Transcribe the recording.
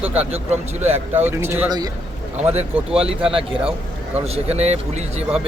কার্যক্রম ছিল একটা হচ্ছে আমাদের কোতোয়ালি থানা ঘেরাও, কারণ সেখানে পুলিশ যেভাবে